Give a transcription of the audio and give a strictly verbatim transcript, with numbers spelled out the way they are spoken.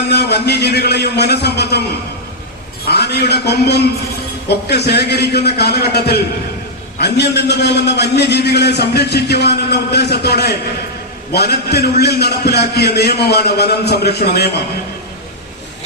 വന്യജീവികളെയും വനസമ്പത്തും ആനയുടെ കൊമ്പും ഒക്കെ ശേഖരിക്കുന്ന കാലഘട്ടത്തിൽ അന്യം നിന്നു പോകുന്ന വന്യജീവികളെ സംരക്ഷിക്കുവാനെന്ന ഉദ്ദേശത്തോടെ വനത്തിനുള്ളിൽ നടപ്പിലാക്കിയ നിയമമാണ് വനം സംരക്ഷണ നിയമം.